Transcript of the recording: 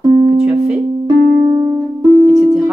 que tu as fait, etc.